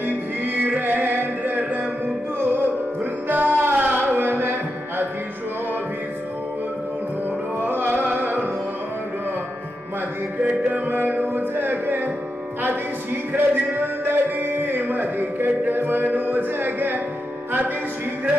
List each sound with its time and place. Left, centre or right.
0.7 s music: right
7.6 s music: right
10.7 s music: right
13.4 s music: right